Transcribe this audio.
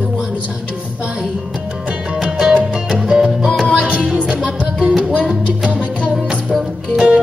The one who's hard to find. Oh, my keys in my pocket, where to go? My car is broken.